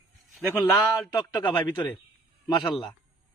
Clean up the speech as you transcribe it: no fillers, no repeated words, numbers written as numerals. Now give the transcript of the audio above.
দেখুন লাল টকটকা ভাই ভিতরে, মাশাল্লাহ।